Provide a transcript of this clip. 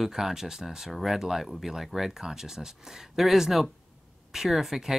Consciousness, or red light would be like red consciousness. There is no purification.